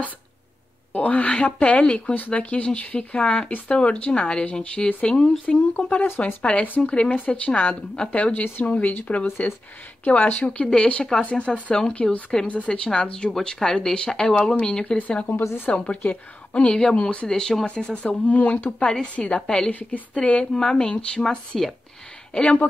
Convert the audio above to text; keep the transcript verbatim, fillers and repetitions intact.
A pele com isso daqui, a gente fica extraordinária, gente, sem, sem comparações, parece um creme acetinado. Até eu disse num vídeo pra vocês que eu acho que o que deixa aquela sensação que os cremes acetinados de O Boticário deixa é o alumínio que eles têm na composição, porque o Nivea Mousse deixa uma sensação muito parecida, a pele fica extremamente macia. Ele é um pouquinho